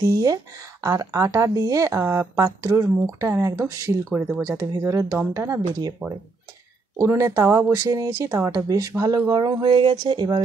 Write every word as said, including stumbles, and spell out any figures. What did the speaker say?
দিয়ে আর আটা দিয়ে পাত্রর মুখটা আমি একদম সিল করে দেবো, যাতে ভেতরের দমটা না বেরিয়ে পড়ে। উনুনে তাওয়া বসিয়ে নিয়েছি, তাওয়াটা বেশ ভালো গরম হয়ে গেছে। এবার।